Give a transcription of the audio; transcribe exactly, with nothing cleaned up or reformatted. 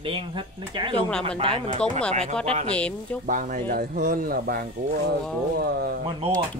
Đen hết, nó cháy. Nói chung là mình tới mình cúng mà phải có trách nhiệm chút. Bàn này là hơn là bàn của của mình mua.